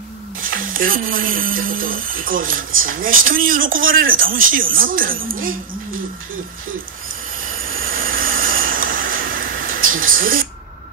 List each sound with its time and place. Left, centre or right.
0.4 s speech: right
7.5 s train: right